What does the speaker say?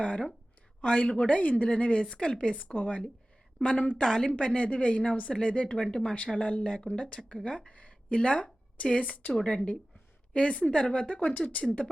కారం, ఆయిల్ కూడా ఇందులోనే వేసి కలిపేసుకోవాలి. మనం తాలింపు అనేది వేయనవసరం లేదు, ఎటువంటి మసాలాలు లేకుండా చక్కగా ఇలా చేసి చూడండి. వేసిన తర్వాత కొంచెం చింతపండు.